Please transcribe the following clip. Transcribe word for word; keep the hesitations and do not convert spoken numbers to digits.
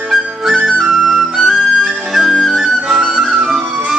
(no speech)